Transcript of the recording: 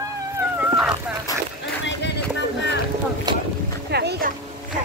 Yes, Papa. Oh my goodness, Papa. Here you go.